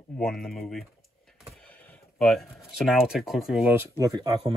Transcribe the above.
one in the movie. But so now we'll take a quick look at Aquaman.